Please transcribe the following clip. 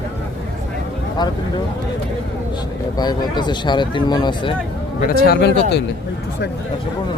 ভাই বলতেছে 3.5 মন আছে। এটা ছাড়বেন কত হইলে?